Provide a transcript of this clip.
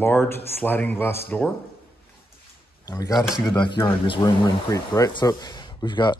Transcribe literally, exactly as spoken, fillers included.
Large sliding glass door. And we gotta see the backyard because we're in Rain Creek, right? So we've got